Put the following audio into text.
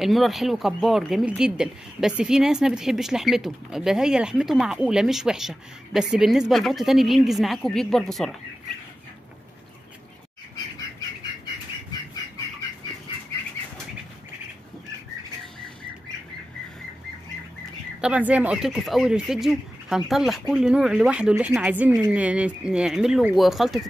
المولر حلو كبار جميل جدا، بس في ناس ما بتحبش لحمته، هي لحمته معقولة مش وحشة، بس بالنسبة للبط تاني بينجز معاك وبيكبر بسرعة. طبعا زي ما قلت لكم في أول الفيديو هنطلع كل نوع لوحده اللي إحنا عايزين نعمل له خلطه.